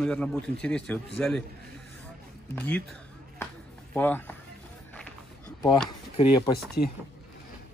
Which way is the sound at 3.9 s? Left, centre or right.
Centre.